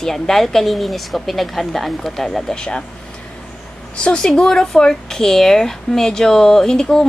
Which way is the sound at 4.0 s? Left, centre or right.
Centre.